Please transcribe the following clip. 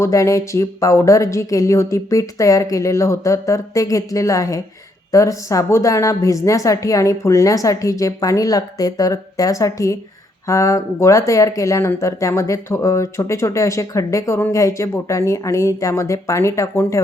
साबुदाण्याची पावडर जी केली होती, पीठ तयार केलेलं होतं, तर ते घेतलेलं आहे. तर साबुदाणा भिजण्यासाठी आणि फुलण्यासाठी जे पाणी लागते, तर त्यासाठी हा गोळा तयार केल्यानंतर त्यामध्ये छोटे छोटे असे खड्डे करून घ्यायचे बोटानी आणि त्यामध्ये पाणी टाकून ठेवायचे.